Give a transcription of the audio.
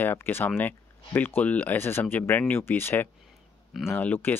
है आपके सामने, बिल्कुल ऐसे समझे brand new piece है। लुक के।